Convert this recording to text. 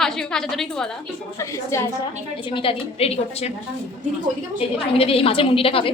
হাসার জন্যই তো বলা। এই যে মিতাদি রেডি করছে, এই যে সঙ্গীতা দি এই মাছের মুন্ডিটা খাবে।